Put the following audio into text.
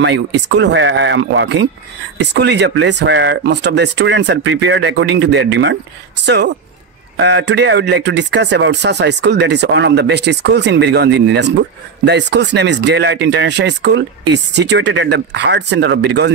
My school where I am working. School is a place where most of the students are prepared according to their demand. So today I would like to discuss about Sasa School, that is one of the best schools in Birganj in Dinajpur. The school's name is Daylight International School, is situated at the heart center of Birganj.